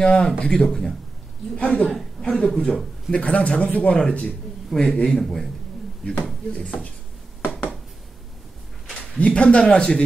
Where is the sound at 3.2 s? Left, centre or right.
Left.